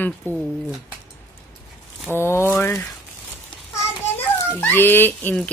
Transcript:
Shampoo और ये इनके।